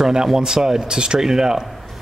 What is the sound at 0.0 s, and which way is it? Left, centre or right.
Speech, centre.